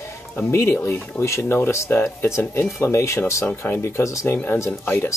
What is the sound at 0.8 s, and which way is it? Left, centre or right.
Speech, left.